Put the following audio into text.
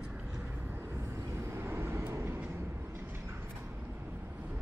(no speech)